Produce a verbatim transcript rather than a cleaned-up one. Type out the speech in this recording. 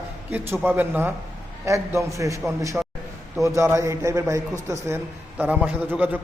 কিচ্ছু পাবেন না, একদম ফ্রেশ কন্ডিশন। তো যারা এই টাইপের বাইক খুঁজতেছেন, তারা আমার সাথে যোগাযোগ।